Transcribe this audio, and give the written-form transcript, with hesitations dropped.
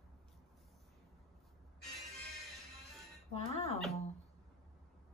Wow.